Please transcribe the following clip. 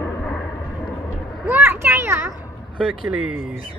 What they are? Hercules.